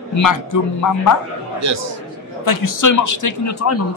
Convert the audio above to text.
Makumamba. Yes. Thank you so much for taking your time and